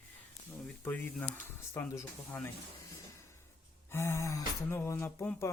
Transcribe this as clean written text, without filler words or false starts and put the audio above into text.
Ну, відповідно, стан дуже поганий. Встановлена помпа.